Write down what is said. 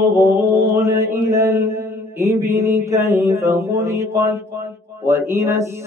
ينظرون إلى الإبل كيف خلقت وإلى.